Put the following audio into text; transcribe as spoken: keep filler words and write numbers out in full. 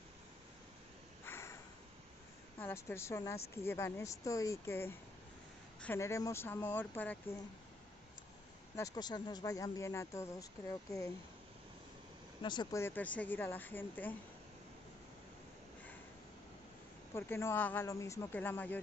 A las personas que llevan esto y que generemos amor para que las cosas nos vayan bien a todos. Creo que no se puede perseguir a la gente porque no haga lo mismo que la mayoría.